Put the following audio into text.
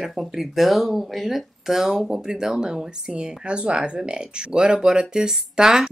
Era compridão, mas não é tão compridão não, assim, é razoável, é médio. Agora bora testar.